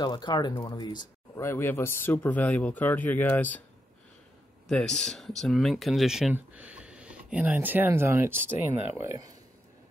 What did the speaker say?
Sell a card into one of these. All right, we have a super valuable card here, guys. This is in mint condition, and I intend on it staying that way.